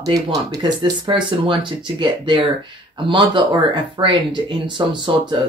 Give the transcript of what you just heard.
They want, because this person wanted to get their a mother or a friend in some sort of